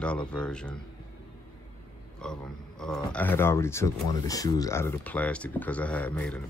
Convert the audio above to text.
Dollar version of them. I had already took one of the shoes out of the plastic because I had made an